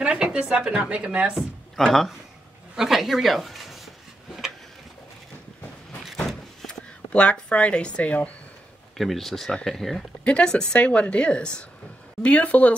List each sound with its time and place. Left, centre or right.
0.0 s speech: right
1.8 s speech: centre
2.7 s speech: centre
6.2 s a sound: centre
7.1 s a woman's voice: left
8.9 s speech: centre
10.2 s a woman's voice: left